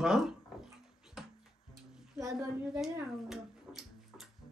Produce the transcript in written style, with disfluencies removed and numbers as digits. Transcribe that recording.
Huh?